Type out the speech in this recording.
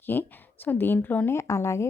So దీంట్లోనే అలాగే.